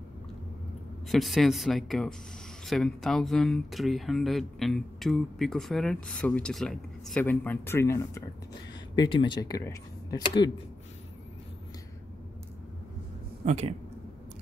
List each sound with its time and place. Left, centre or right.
1.0 s speech: centre
13.5 s speech: right